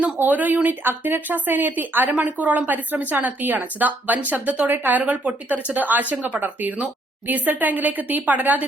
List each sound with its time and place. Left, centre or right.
0.2 s speech: right